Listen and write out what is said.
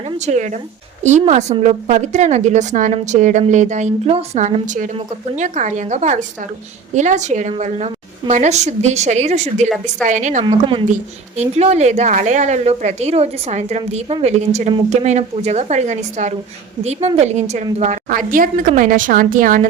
చేయడం. ఈ మాసంలో పవిత్ర నదిలో స్నానం చేయడం లేదా ఇంట్లో స్నానం చేయడం ఒక పుణ్యకార్యంగా భావిస్తారు. ఇలా చేయడం వలన మనశ్శుద్ధి, శరీర శుద్ధి లభిస్తాయని నమ్మకం ఉంది. ఇంట్లో లేదా ఆలయాలలో ప్రతిరోజు సాయంత్రం దీపం వెలిగించడం ముఖ్యమైన పూజగా పరిగణిస్తారు. దీపం వెలిగించడం ద్వారా ఆధ్యాత్మికమైన శాంతి, ఆనందం.